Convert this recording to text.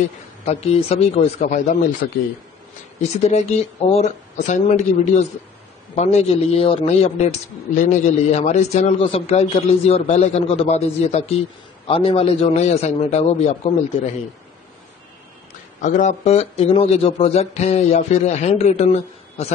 ताकि सभी को इसका फायदा मिल सके। इसी तरह की और असाइनमेंट की वीडियोस पाने के लिए और नई अपडेट्स लेने के लिए हमारे इस चैनल को सब्सक्राइब कर लीजिए और बेल आइकन को दबा दीजिए ताकि आने वाले जो नए असाइनमेंट है वो भी आपको मिलते रहे। अगर आप इग्नू के जो प्रोजेक्ट हैं या फिर हैंड रिटन।